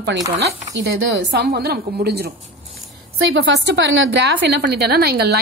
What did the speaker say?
பண்ணிட்டோம்னா இது சம் வந்து நமக்கு முடிஞ்சிரும். ஸோ இப்போ ஃபர்ஸ்ட் பாருங்க, கிராஃப் என்ன பண்ணிட்டேன்னா நான் இங்க.